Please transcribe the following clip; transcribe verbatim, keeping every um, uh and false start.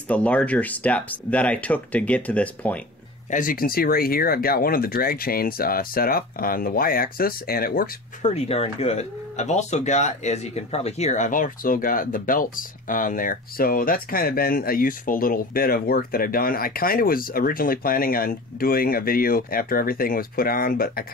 The larger steps that I took to get to this point. As you can see right here, I've got one of the drag chains uh, set up on the y-axis, and it works pretty darn good. I've also got, as you can probably hear, I've also got the belts on there. So that's kind of been a useful little bit of work that I've done. I kind of was originally planning on doing a video after everything was put on, but I